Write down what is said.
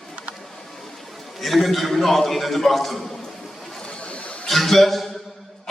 Elime dürbünü aldım dedi, baktım. Türkler.